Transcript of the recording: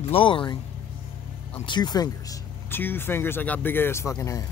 Lowering, I'm two fingers. Two fingers, I got big ass fucking hands.